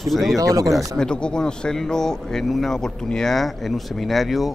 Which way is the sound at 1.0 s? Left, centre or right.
Centre.